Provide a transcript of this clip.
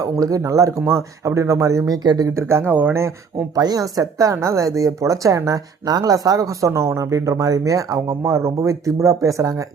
உங்களுக்கு நல்லா இருக்குமா அப்படின்ற மாதிரியுமே கேட்டுக்கிட்டு இருக்காங்க. உடனே உன் பையன் செத்தா என்ன, இது பொழைச்சா என்ன, நாங்களா சாக சொன்னோம் அப்படின்ற மாதிரியுமே அவங்க அம்மா ரொம்பவே திமிரா பேசுகிறாங்க.